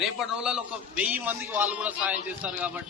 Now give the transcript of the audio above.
రేపటి రోజులలో ఒక 1000 మందికి వాళ్ళు కూడా సాయం చేస్తారు కాబట్టి.